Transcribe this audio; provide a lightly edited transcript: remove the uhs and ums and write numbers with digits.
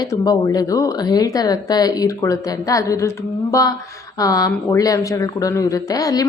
ತುಂಬ ಒಳ್ಳೆಯದು. ಹೇಳ್ತಾರೆ ರಕ್ತ ಹೀರ್ಕೊಳ್ಳುತ್ತೆ ಅಂತ, ಆದರೆ ಇದ್ರಲ್ಲಿ ತುಂಬ ಒಳ್ಳೆಯ ಅಂಶಗಳು ಕೂಡ ಇರುತ್ತೆ. ಅಲ್ಲಿ.